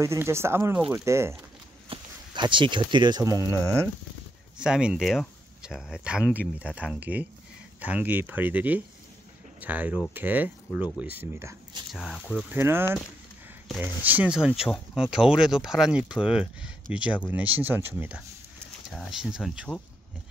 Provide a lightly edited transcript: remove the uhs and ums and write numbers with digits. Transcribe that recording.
저희들이 이제 쌈을 먹을 때 같이 곁들여서 먹는 쌈인데요. 자, 당귀입니다. 당귀. 당귀 이파리들이 자, 이렇게 올라오고 있습니다. 자, 그 옆에는 신선초. 겨울에도 파란 잎을 유지하고 있는 신선초입니다. 자, 신선초.